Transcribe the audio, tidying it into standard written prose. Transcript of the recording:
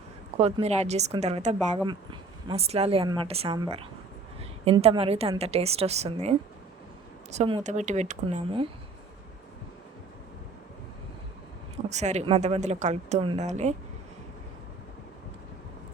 కొత్తిమీర యాడ్ చేసుకున్న తర్వాత బాగా మసలాలి అనమాట సాంబార్. ఎంత మరిగితే అంత టేస్ట్ వస్తుంది. సో మూత పెట్టి పెట్టుకున్నాము. ఒకసారి మధ్య మధ్యలో కలుపుతూ ఉండాలి.